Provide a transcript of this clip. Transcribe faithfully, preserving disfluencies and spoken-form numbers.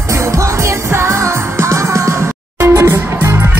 You won't get some.